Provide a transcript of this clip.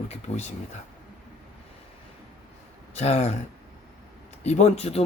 이렇게 보여집니다. 자, 이번 주도.